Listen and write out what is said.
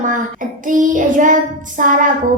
မှာအသီးအရွက်စားတာကို